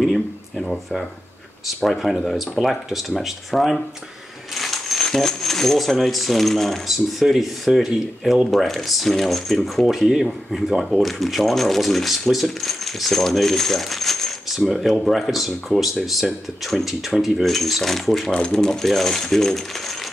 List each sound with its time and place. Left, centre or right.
0.0 s a sound: centre
1.8 s speech: centre
4.6 s a sound: centre
5.0 s speech: centre
14.5 s speech: centre
18.3 s speech: centre